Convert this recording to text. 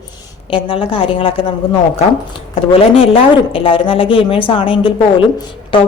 എന്നുള്ള കാര്യങ്ങളൊക്കെ നമുക്ക് നോക്കാം. അതുപോലെ തന്നെ എല്ലാവരും നല്ല ഗെയിമേഴ്സ് ആണെങ്കിൽ പോലും ടോപ്പ്